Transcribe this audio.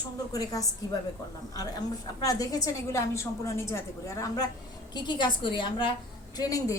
সুন্দর করে কাজ কিভাবে করলাম। আর আপনারা দেখেছেন এগুলো আমি সম্পূর্ণ নিজে হাতে করি। আর আমরা কি কি কাজ করি, আমরা ট্রেনিং দিই।